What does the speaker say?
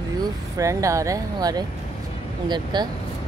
View friend आ रहा है हमारे घर का।